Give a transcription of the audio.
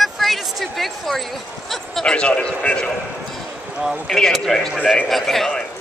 Afraid it's too big for you. The result is official. In the eighth race today, number 9.